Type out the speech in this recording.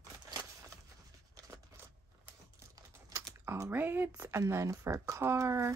All right, and then for car.